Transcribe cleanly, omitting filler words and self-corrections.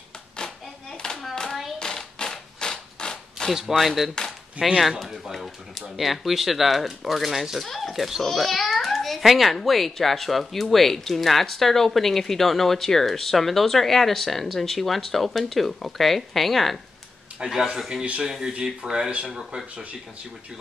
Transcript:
Is this mine? He's blinded. Hang on. If I open in front of Yeah, we should organize the gifts a little bit. Hang on. Wait, Joshua. You wait. Do not start opening if you don't know it's yours. Some of those are Addison's, and she wants to open too. Okay? Hang on. Hi, Joshua. Can you sit in your Jeep for Addison real quick so she can see what you